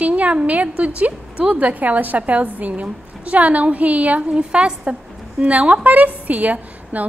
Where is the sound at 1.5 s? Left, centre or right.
Right.